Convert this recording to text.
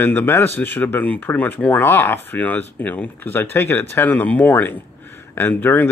And the medicine should have been pretty much worn off, because I take it at 10 in the morning, and during the